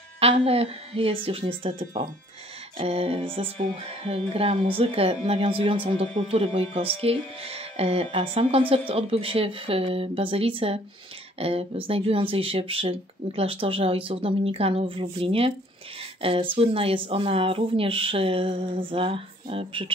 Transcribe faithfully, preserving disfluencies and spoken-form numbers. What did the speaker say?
Ale jest już niestety po. Zespół gra muzykę nawiązującą do kultury bojkowskiej, a sam koncert odbył się w bazylice znajdującej się przy klasztorze Ojców Dominikanów w Lublinie. Słynna jest ona również za przyczyną